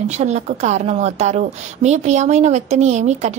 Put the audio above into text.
టెన్షన్లకు కారణమవుతారు. మీ ప్రియమైన వ్యక్తిని ఏమీ కఠిన